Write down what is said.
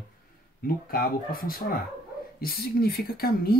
no cabo para funcionar. Isso significa que a minha